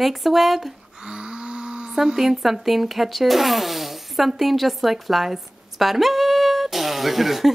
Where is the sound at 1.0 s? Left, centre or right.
Centre.